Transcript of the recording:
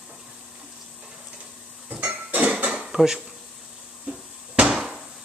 Push.